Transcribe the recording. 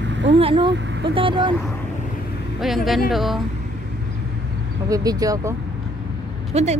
Oo nga no, punta ka doon. Uy, ang ganda oh. Magbibideo ako. Punta.